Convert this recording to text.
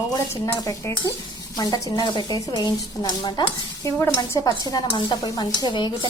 కూడా చిన్నగా పెట్టేసి, మంట చిన్నగా పెట్టేసి వేయించుతున్నాను అనమాట. ఇవి కూడా మంచిగా పచ్చిదనం అంతా పోయి మంచిగా వేగితే.